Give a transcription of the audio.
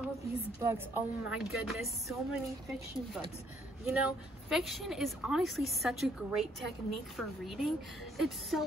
All these books, oh my goodness, so many fiction books. You know, fiction is honestly such a great technique for reading. It's so